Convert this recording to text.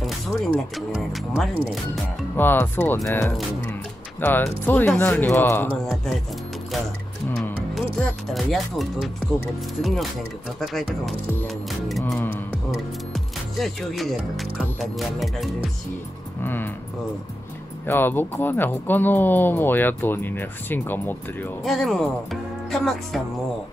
でも総理になってくれないと困るんだよね。まあそうね。うん。だから総理になるには、コロナ対策とか、本当だったら野党統一候補で次の選挙戦えたかもしれないのに、うん。じゃあ消費税だと簡単にやめられるし、うん。いや、僕はね、他のもう野党にね、不信感持ってるよ。いやでも、玉木さんも。